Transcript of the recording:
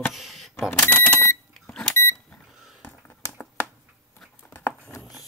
Spannend.